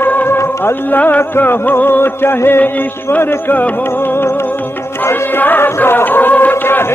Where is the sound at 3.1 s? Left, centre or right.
Left.